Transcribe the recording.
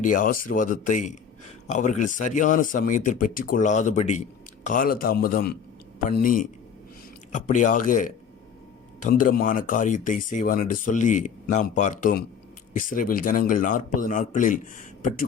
ஆசீர்வாதத்தை அவர்கள் சரியான சமயத்தில் பெற்றுக்கொள்ளாதபடி காலதாமதம் பண்ணி அப்படியாக தந்திரமான காரியத்தை செய்வான் என்று சொல்லி நாம் பார்த்தோம். இஸ்ரவேல் ஜனங்கள் 40 நாட்களில் பெற்று